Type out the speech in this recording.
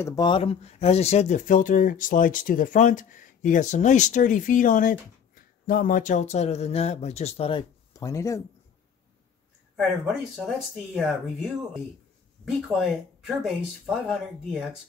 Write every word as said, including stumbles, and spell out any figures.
At the bottom, as I said, the filter slides to the front. You got some nice sturdy feet on it. Not much else other than that, but just thought I'd point it out. All right, everybody, so that's the uh, review of the Be Quiet Pure Bass five hundred D X.